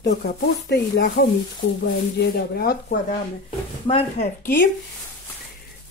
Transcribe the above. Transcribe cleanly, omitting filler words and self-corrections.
Do kapusty i dla chomiczków będzie. Dobra, odkładamy marchewki.